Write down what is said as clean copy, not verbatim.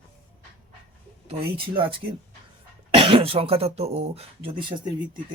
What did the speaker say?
তো এই ছিল আজকের সংখ্যাতত্ত্ব ও জ্যোতিষশাস্ত্রের ভিত্তিতে।